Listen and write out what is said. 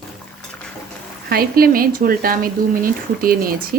High ফ্লেমে ঝোলটা আমি 2 মিনিট ফুটিয়ে নিয়েছি।